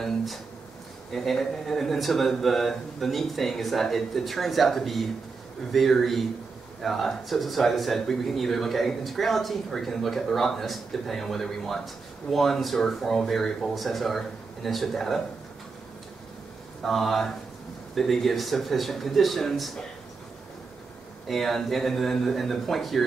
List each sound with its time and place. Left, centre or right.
0.0 s a sound: centre
1.1 s speech: centre
16.8 s speech: centre
21.3 s speech: centre